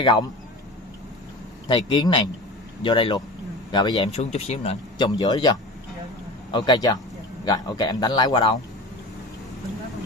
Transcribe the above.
Rộng thì kiến này vô đây luôn. Rồi bây giờ em xuống chút xíu nữa, trùng giữa chưa? Ok chưa? Rồi ok, em đánh lái qua đâu?